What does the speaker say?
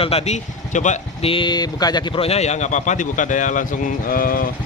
Tadi coba dibuka aja kiproknya ya, nggak apa-apa dibuka dia langsung.